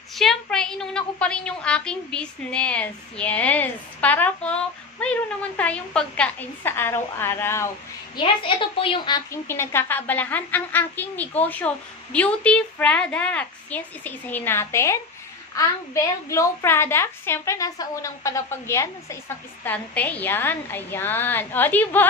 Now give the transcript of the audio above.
Siyempre, inuna ko pa rin yung aking business. Yes, para po mayroon naman tayong pagkain sa araw-araw. Yes, ito po yung aking pinagkakaabalahan, ang aking negosyo, beauty products. Yes, isa-isahin natin. Ang Bell Glow Products, siyempre nasa unang palapag yan, nasa isang istante. Yan, ayan. O, diba?